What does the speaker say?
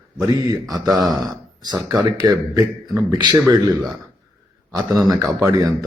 ಬರೀ ಆತ ಸರ್ಕಾರಕ್ಕೆ ಭಿಕ್ಷೆ ಬೇಡಲಿಲ್ಲ, ಆತನನ್ನ ಕಾಪಾಡಿ ಅಂತ.